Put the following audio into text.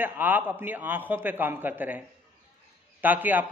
आप अपनी आंखों पे काम करते रहें ताकि आप।